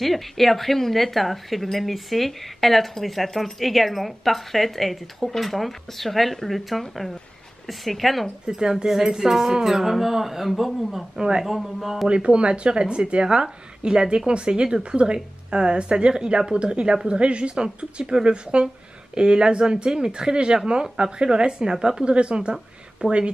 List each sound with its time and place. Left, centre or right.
0.0 s speech: centre
8.5 s speech: right; by 12.1 s centre
12.1 s a woman's voice: right; by 22.0 s centre
22.0 s a woman's voice: right